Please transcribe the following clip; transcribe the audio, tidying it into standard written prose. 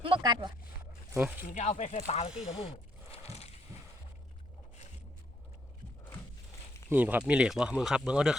บ่กัดวะ มึงจะเอาไปใส่ปลามันตีเหรอมึง มีบ่ครับ มีเลขบ่ เบิ่งครับ เบิ่งเอาเด้อ